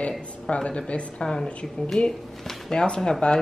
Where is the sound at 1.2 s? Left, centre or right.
Centre.